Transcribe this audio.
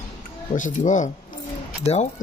পয়সা দিবা? দাও।